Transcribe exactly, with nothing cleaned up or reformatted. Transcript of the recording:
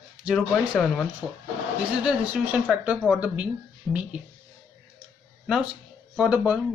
zero point seven one four. This is the distribution factor for the beam B A. Now see, for the beam.